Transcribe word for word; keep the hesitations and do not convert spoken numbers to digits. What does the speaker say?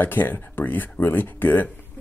I can breathe really good.